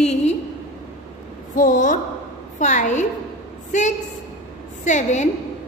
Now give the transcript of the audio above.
3, 4, 5, 6, 7.